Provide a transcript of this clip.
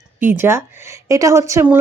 Pizza. এটা হচ্ছে মূলত।